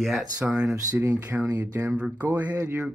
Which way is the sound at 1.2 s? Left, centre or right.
Right.